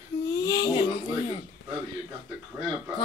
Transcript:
Oh, the leg is better. You got the cramp out.